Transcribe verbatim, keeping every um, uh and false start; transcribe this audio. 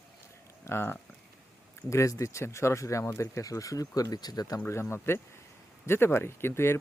Grace দিচ্ছেন, সরাসরি আমাদেরকে আসলে সুযোগ করে দিচ্ছেন যাতে আমরা জান্নাতে যেতে পারি। কিন্তু এর